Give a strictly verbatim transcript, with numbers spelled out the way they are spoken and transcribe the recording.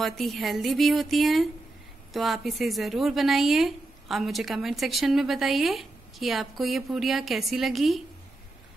बहुत ही हेल्दी भी होती हैं। तो आप इसे ज़रूर बनाइए और मुझे कमेंट सेक्शन में बताइए कि आपको ये पूड़ियाँ कैसी लगी।